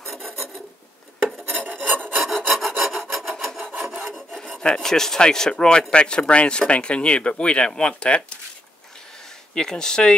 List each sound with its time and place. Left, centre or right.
0.0 s filing: centre
1.6 s filing: centre
2.1 s filing: centre
2.9 s rub: centre
4.0 s filing: centre
4.6 s speech: centre
9.5 s speech: centre